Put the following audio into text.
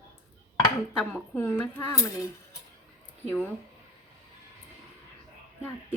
กินตำบักหุ่งนะคะมื้อนี้ หิว อยากกิน